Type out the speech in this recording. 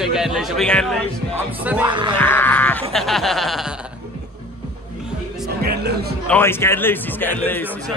Getting loose, are we getting loose? I'm semi. I'm getting loose. Oh, he's getting loose, he's getting loose.